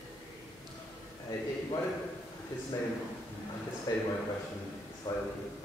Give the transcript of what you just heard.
You might have anticipated my question slightly.